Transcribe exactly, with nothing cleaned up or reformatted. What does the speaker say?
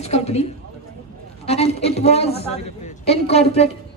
Company and it was incorporated.